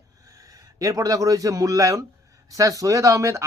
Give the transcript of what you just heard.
এরপরে দেখো রয়েছে মূল্যায়ন। স্যার সৈয়দ আহমেদ।